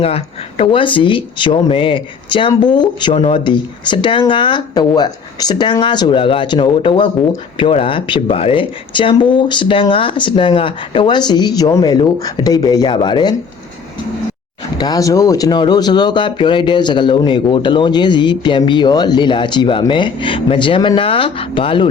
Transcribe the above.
ငါတဝက်စီရောမယ်ကြံပိုးရောနောတီစတန်ကတဝက်စတန်ကဆိုတာကကျွန်တော်တို့တဝက်ကိုပြောတာဖြစ်ပါတယ်ကြံပိုးစတန်ကစတန်ကတဝက်စီရောမယ်လို့အတိတ်ပဲရပါတယ်ဒါဆိုကျွန်တော်တို့စောစောကပြောလိုက်တဲ့စကားလုံးတွေကိုတလုံးချင်းစီပြန်ပြီးတော့လေ့လာကြည့်ပါမယ်။မကြမ်းမနာဘာလို့။